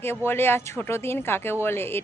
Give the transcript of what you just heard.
কাকে বলে আর ছোট দিন কাকে বলে।